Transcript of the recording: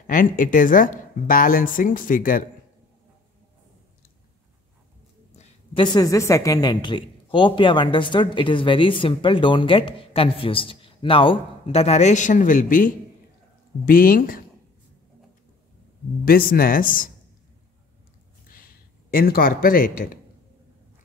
And it is a balancing figure. This is the second entry. Hope you have understood. It is very simple. Don't get confused. Now the narration will be being business incorporated.